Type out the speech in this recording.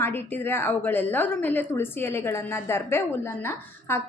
ಮಾಡಿಟ್ಟಿದ್ರೆ ಅವುಗಳೆಲ್ಲದ್ರ ಮೇಲೆ ತುಳಸಿ ಎಲೆಗಳನ್ನು, ದರ್ಬೆ ಹುಲ್ಲನ್ನು.